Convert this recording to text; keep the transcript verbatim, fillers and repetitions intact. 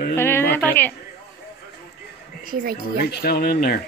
Put it in the bucket. She's like, yeah. Reach down in there.